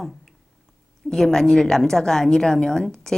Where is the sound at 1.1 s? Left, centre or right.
Centre.